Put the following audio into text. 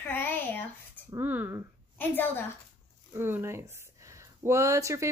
Craft. And Zelda. Ooh, nice. What's your favorite